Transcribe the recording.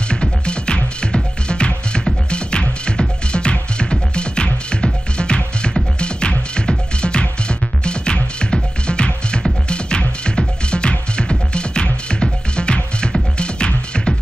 (no speech)